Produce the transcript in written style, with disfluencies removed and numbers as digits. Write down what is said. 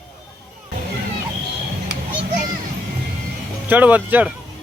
चढ वर चढ.